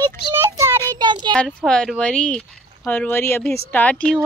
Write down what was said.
इतने सारे डगे। और फरवरी अभी स्टार्ट ही हुआ।